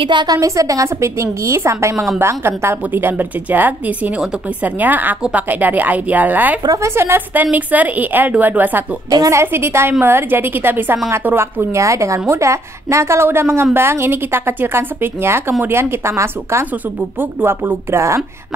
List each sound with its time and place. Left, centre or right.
0.1 s a woman's voice: right
0.4 s a woman's voice: right
6.8 s a woman's voice: right
9.3 s a woman's voice: right
11.7 s a woman's voice: right
17.2 s a woman's voice: right
17.9 s a woman's voice: right